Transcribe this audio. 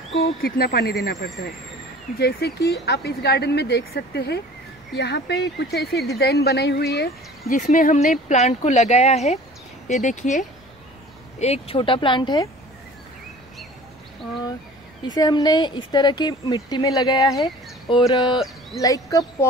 को कितना पानी देना पड़ता है। जैसे कि आप इस गार्डन में देख सकते हैं, यहाँ पे कुछ ऐसी डिज़ाइन बनाई हुई है जिसमें हमने प्लांट को लगाया है। ये देखिए, एक छोटा प्लांट है और इसे हमने इस तरह की मिट्टी में लगाया है और लाइक अ।